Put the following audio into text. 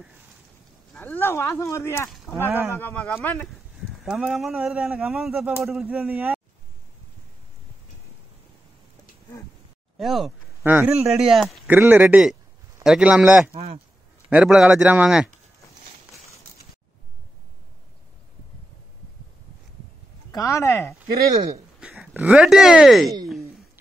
நல்ல வாசம் வருதியா? கம கமன்னு கம கமன்னு வருது. எனக்கு கமம் தப்பா போட்டு குடிச்சிட்டு வந்தீங்க. யோ, கிரில் ரெடியா? Grill ready, இறக்கலாம்ல? நெருப்புல கலாச்சிடாம வாங்க. காண கிரில் ரெடி.